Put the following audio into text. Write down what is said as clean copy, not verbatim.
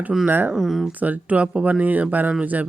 না, সরি, টপও বানানো যাবে।